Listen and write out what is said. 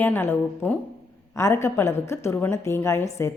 தேவையான அளவு உப்பும் அரைக்கப்பளவுக்கு துருவன தேங்காயும் சேர்த்து.